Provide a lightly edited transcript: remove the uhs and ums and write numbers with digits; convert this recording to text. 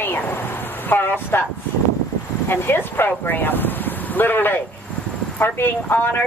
Man, Carl Stutz, and his program, Little League, are being honored.